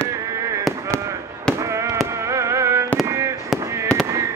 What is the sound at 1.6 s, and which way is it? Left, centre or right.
Fireworks, right.